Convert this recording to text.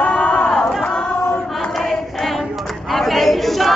Aleichem.